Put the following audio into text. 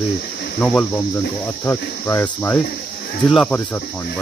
Nobel बमजनको अथक प्रयासमा है जिल्ला परिषद फन्डबाट।